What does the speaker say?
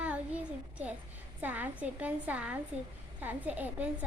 27 30 เป็น 30 31 เป็น